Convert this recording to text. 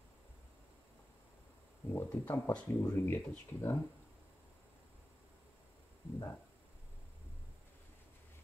Вот, и там пошли уже веточки, да? Да.